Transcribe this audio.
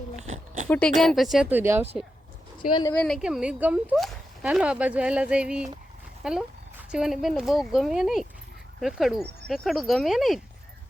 ફૂટી ગયા ને પછી ચતુરી આવશે. શિવાની બેનને કેમ નહીં ગમતું? હાલો, આ બાજુ હાલા જવી. હાલો, શિવાની બેનને બહુ ગમે નહીં રખડવું, રખડવું ગમે નહીં.